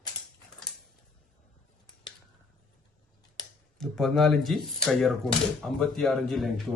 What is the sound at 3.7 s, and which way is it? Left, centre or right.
A man's voice, centre.